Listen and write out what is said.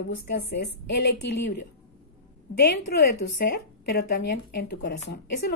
Buscas es el equilibrio dentro de tu ser, pero también en tu corazón. Eso es lo